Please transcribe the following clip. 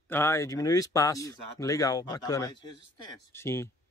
Ah, e diminui o espaço. Exatamente. Legal, bacana. Dar mais resistência. Sim.